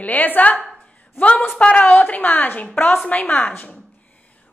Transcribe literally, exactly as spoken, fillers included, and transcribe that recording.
Beleza? Vamos para outra imagem, próxima imagem.